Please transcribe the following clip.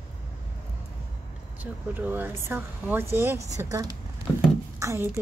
이쪽으로 와서 어제 제가 아이들.